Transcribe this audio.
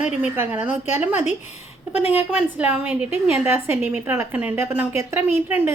1 metre അങ്ങനെ നോക്കിയാലും മതി. ഇപ്പോൾ നിങ്ങൾക്ക് മനസ്സിലാവാൻ വേണ്ടിയിട്ട് ഞാൻ എന്താ സെൻറ്റിമീറ്റർ അളക്കുന്നുണ്ട്. അപ്പോൾ നമുക്ക് എത്ര മീറ്റർ ഉണ്ട്.